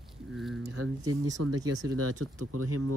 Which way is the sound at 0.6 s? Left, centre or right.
Right.